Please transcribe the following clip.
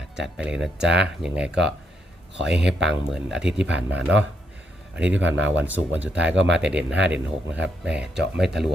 จัดไปเลยนะจ๊ะยังไงก็ ขอให้ปังเหมือนอาทิตย์ที่ผ่านมาเนาะ อาทิตย์ที่ผ่านมาวันศุกร์วันสุดท้ายก็มาแต่เด่น 5 เด่น 6 นะครับแหมเจาะไม่ทะลวง